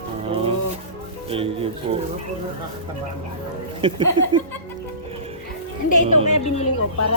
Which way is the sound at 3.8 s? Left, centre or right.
Right.